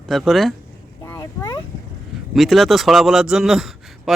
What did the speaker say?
তারপরে? তারপর মিথিলা তো ছড়া বলার জন্য।